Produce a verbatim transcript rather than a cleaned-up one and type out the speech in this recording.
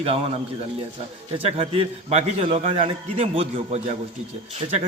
गांवान आमची जाल्ली आसा. तेच्या खातीर बाकीच्या लोकांनी आनी कितें बोध घेवपाचें ह्या गोश्टीचेर तेच्या खातीर.